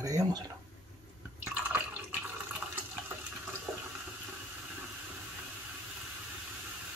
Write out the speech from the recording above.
Agreguémoselo.